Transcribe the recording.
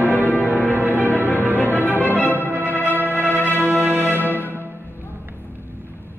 (no speech)